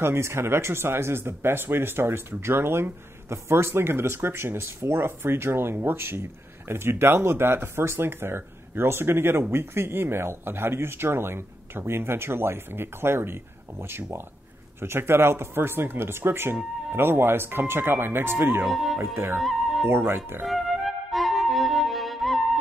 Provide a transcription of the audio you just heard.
On these kind of exercises, the best way to start is through journaling. The first link in the description is for a free journaling worksheet. And if you download that, the first link there, you're also going to get a weekly email on how to use journaling to reinvent your life and get clarity on what you want. So check that out, the first link in the description, and otherwise, come check out my next video right there or right there.